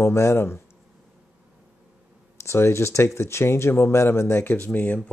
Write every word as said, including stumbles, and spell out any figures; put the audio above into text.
Momentum. So I just take the change in momentum and that gives me impulse.